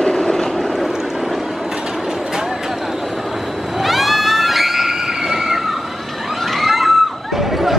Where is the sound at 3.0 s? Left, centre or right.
Centre.